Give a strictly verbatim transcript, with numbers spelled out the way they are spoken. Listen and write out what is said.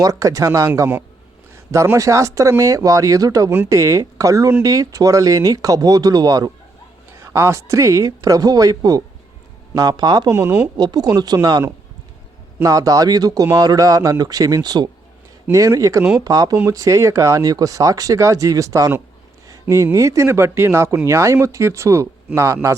మూర్ఖ జనాంగము. ధర్మశాస్త్రమే వారి ఎదుట ఉంటే కళ్ళుండి చూడలేని కబోదులు వారు. ఆ స్త్రీ ప్రభువైపు, నా పాపమును ఒప్పుకొనుచున్నాను, నా దావీదు కుమారుడా, నన్ను క్షమించు. నేను ఇకను పాపము చేయక నీకు సాక్షిగా జీవిస్తాను. నీ నీతిని బట్టి నాకు న్యాయము తీర్చు. నా.